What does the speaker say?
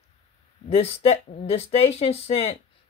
The station sent